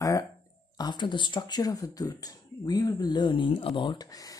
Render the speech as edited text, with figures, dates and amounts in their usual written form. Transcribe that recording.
After the structure of a tooth, we will be learning about